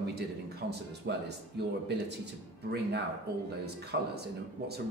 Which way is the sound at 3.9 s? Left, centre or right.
Right.